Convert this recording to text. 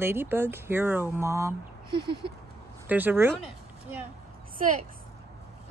Ladybug hero, Mom. There's a root? Yeah. 6.